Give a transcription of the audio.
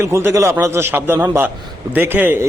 খুলতে গেলেও আপনারা সাবধান হন বা দেখে।